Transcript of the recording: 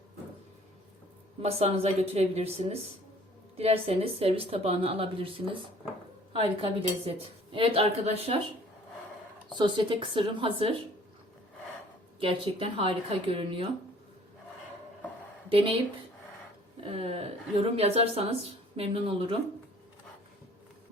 Masanıza götürebilirsiniz. Dilerseniz servis tabağına alabilirsiniz. Harika bir lezzet. Evet arkadaşlar, sosyete kısırım hazır. Gerçekten harika görünüyor. Deneyip yorum yazarsanız memnun olurum.